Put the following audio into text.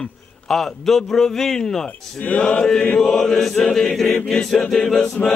А добровільно. Святий Боже, святий кріпкий, святий безсмертний.